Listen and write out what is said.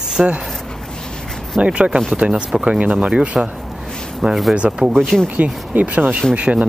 No i czekam tutaj na spokojnie na Mariusza. Mariusz będzie za pół godzinki i przenosimy się na